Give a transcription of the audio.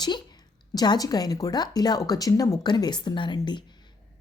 జాజికాయని కూడా ఇలా ఒక చిన్న ముక్కని వేస్తున్నానండి.